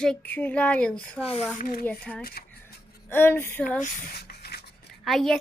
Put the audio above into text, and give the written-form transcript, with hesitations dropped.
Teşekkürler yazısı, Allah'ım yeter. Ön söz. Ay.